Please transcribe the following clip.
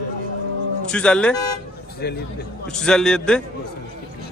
350 357.